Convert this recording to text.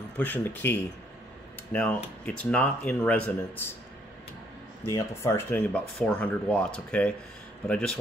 I'm pushing the key. Now, it's not in resonance. The amplifier's doing about 400 watts, okay? But I just